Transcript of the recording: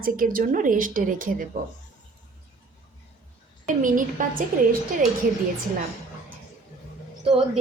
পাঁচেকের জন্য রেস্টে রেখে দেব। মিনিট পাঁচেক রেস্টে রেখে দিয়েছিলাম। তো।